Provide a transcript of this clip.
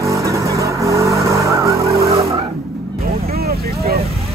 Don't do it, big girl.